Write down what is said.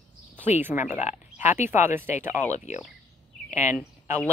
Please remember that. Happy Father's Day to all of you. And